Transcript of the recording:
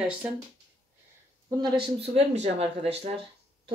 Açtım. Bunlara şimdi su vermeyeceğim arkadaşlar.